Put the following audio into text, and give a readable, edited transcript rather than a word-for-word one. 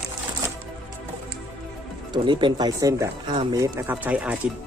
ตัวนี้เป็นไฟเส้นแบบ 5 เมตรนะครับ ใช้ RG